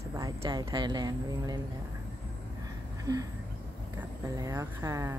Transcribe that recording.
สบายใจไทยแลนด์วิ่งเล่นแล้ว กลับไปแล้วค่ะ